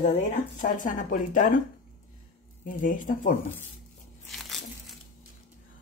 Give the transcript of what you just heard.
Verdadera salsa napolitana es de esta forma.